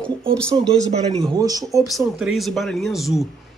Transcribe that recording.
Opção 2, o baralhinho roxo. Opção 3, o baralhinho azul.